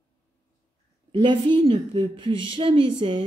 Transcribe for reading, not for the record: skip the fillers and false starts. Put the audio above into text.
La vie ne peut plus jamais